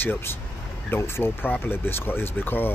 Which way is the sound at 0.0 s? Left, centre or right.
Left.